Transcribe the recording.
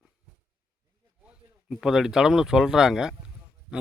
30 அடி தடம்னு சொல்கிறாங்க.